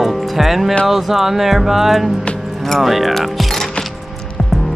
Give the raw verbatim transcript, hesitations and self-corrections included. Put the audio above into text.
ten mils on there, bud. Hell yeah.